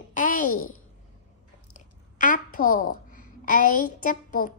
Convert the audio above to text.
A. Apple. A double.